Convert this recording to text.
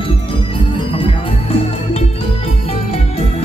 ขอบคุณครับ